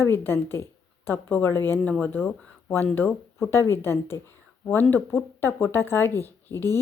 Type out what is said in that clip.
ಪುಟವಿದ್ದಂತೆ. ತಪ್ಪುಗಳು ಎನ್ನುವುದು ಒಂದು ಪುಟವಿದ್ದಂತೆ. ಒಂದು ಪುಟ್ಟ ಪುಟಕ್ಕಾಗಿ ಇಡೀ.